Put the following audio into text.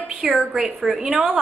Pure grapefruit. You know, a